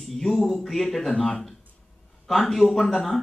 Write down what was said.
You who created the knot. Can't you open the knot?